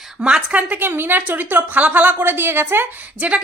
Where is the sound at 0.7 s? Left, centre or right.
Right.